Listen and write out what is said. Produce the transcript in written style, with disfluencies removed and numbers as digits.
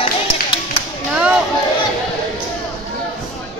No.